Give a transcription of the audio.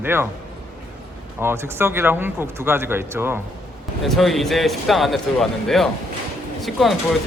즉석이랑 홈쿡 두 가지가 있죠. 네, 저희 이제 식당 안에 들어왔는데요. 식권.